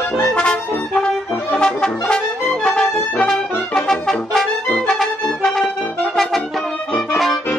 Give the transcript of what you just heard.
(no speech)